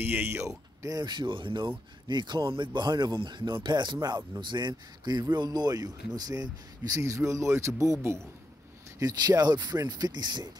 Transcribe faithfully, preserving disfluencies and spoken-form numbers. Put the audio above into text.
Yeah, yo. Damn sure, you know. Need to clone make a hundred of them, you know, and pass them out, you know what I'm saying? Because he's real loyal, you know what I'm saying? You see, he's real loyal to Boo Boo. His childhood friend, fifty Cent.